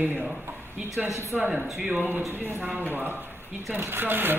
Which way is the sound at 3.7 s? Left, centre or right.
Right.